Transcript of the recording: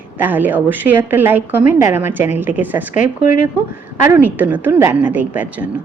তাহলে অবশ্যই একটা লাইক, কমেন্ট আর আমার চ্যানেলটিকে সাবস্ক্রাইব করে রেখো আরও নিত্য নতুন রান্না দেখবার জন্য।